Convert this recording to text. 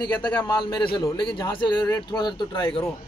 नहीं कहता कि माल मेरे से लो, लेकिन जहाँ से रेट थोड़ा सा तो ट्राई करो।